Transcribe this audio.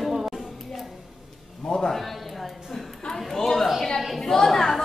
Moda. Boda. Boda.